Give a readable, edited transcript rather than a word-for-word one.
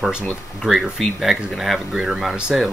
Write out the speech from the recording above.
Person with greater feedback is going to have a greater amount of sales.